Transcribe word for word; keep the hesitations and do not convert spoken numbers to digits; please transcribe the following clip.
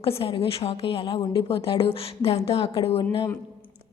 ఒక్కసారిగా షాక్ అయ్యి అలా ఉండిపోతాడు. దాంతో అక్కడ ఉన్న.